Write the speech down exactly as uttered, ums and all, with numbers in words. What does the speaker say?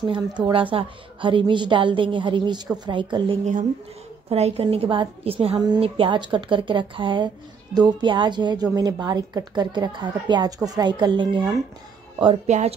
इसमें हम थोड़ा सा हरी मिर्च डाल देंगे। हरी मिर्च को फ्राई कर लेंगे हम। फ्राई करने के बाद इसमें हमने प्याज कट करके रखा है, दो प्याज है जो मैंने बारीक कट करके रखा है, तो प्याज को फ्राई कर लेंगे हम। और प्याज।